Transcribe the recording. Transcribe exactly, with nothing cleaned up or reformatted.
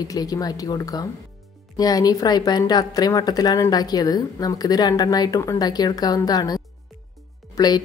പ്ലേറ്റിലേക്ക് മാറ്റി കൊടുക്കാം. ഞാൻ ഈ ഫ്രൈ പാനിന്റെ അത്രയും വട്ടത്തിലാണ് ഉണ്ടാക്കിയത്. നമുക്കിത് രണ്ടെണ്ണമായിട്ടും ഉണ്ടാക്കിയെടുക്കാവുന്നതാണ്. പ്ലേറ്റ്.